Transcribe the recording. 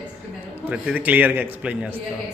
చేసుకున్నాను. ప్రతిదీ క్లియర్గా ఎక్స్ప్లెయిన్ చేస్తాను.